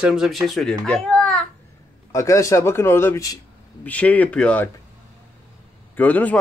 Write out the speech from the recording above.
Arkadaşlarımıza bir şey söyleyelim, gel. Arkadaşlar bakın orada bir şey yapıyor Alp. Gördünüz mü?